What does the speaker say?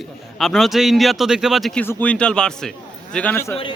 আপনার হচ্ছে ইন্ডিয়া তো দেখতে পাচ্ছি কিছু কুইন্টাল বাড়ছে, যেখানে।